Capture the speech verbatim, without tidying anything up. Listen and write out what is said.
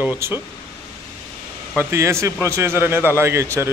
కావచ్చు. ప్రతి AC procedure అనేది అలాగే ఇచ్చారు.